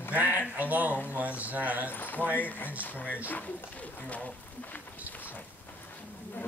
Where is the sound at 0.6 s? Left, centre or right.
Right.